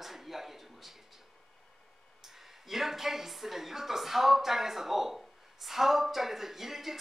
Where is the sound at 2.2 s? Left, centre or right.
Centre.